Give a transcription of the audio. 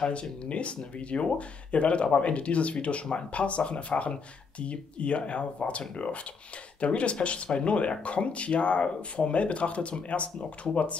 Im nächsten Video. Ihr werdet aber am Ende dieses Videos schon mal ein paar Sachen erfahren, die ihr erwarten dürft. Der Redispatch 2.0, er kommt ja formell betrachtet zum 1. Oktober.